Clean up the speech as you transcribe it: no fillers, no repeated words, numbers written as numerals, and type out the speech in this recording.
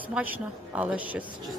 Смачно, але щось.